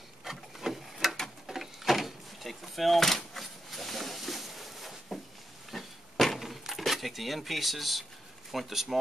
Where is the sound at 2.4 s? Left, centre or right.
Centre.